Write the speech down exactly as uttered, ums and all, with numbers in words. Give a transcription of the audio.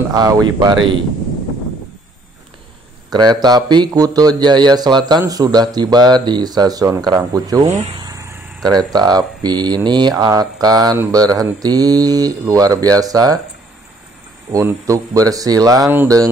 Awipari. Kereta api Kutojaya Selatan sudah tiba di stasiun Karangpucung. Kereta api ini akan berhenti luar biasa untuk bersilang dengan